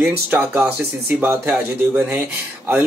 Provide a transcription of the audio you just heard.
Star cast है, सीधी बात है। अजय देवगन है, अनिल।